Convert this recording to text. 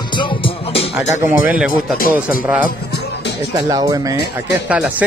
Acá, como ven, les gusta a todos el rap. Esta es la OME. Acá está la C.